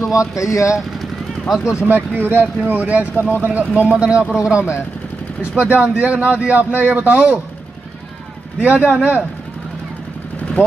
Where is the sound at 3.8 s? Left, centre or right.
Centre.